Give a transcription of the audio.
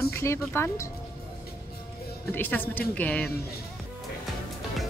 Klebeband und ich das mit dem gelben.